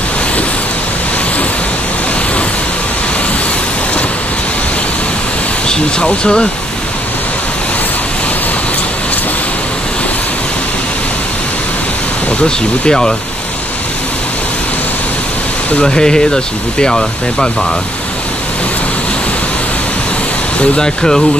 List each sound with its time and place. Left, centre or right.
5.7 s speech: left
12.4 s speech: centre
15.8 s speech: centre
20.7 s speech: centre